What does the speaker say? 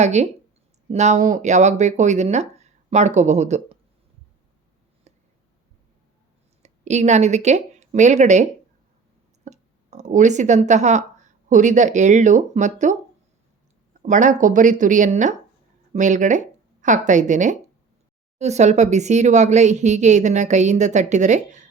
ಹಾಗಾಗಿ ನಾವು ಯಾವಾಗ ಬೇಕೋ ಇದನ್ನು ಮಾಡ್ಕೋಬಹುದು. ಈಗ ನಾನು ಇದಕ್ಕೆ ಮೇಲ್ಗಡೆ ಉಳಿಸಿದಂತಹ ಹುರಿದ ಎಳ್ಳು ಮತ್ತು ಒಣ ಕೊಬ್ಬರಿ ತುರಿಯನ್ನು ಮೇಲ್ಗಡೆ ಹಾಕ್ತಾಯಿದ್ದೇನೆ. ಸ್ವಲ್ಪ ಬಿಸಿ ಇರುವಾಗಲೇ ಹೀಗೆ ಇದನ್ನು ಕೈಯಿಂದ ತಟ್ಟಿದರೆ.